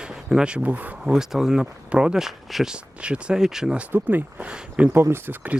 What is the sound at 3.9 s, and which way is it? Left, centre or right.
Speech, right.